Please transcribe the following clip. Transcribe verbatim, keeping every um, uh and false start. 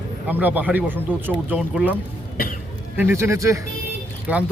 আমরা পাহাড়ি বসন্ত উৎসব উদযাপন করলাম। এই নেচে নেচে ক্লান্ত।